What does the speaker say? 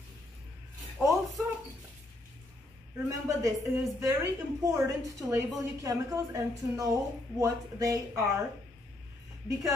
Also, remember this, it is very important to label your chemicals and to know what they are, because